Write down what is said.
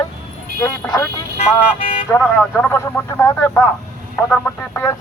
এই বিষয়টি বা জনপ্রশাসন মন্ত্রী মহোদয় বা প্রধানমন্ত্রী পিএস।